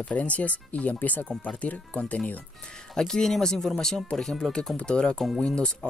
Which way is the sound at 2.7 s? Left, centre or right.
Centre.